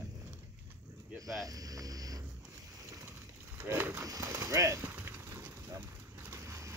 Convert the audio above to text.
Get back. Red. Red. Come.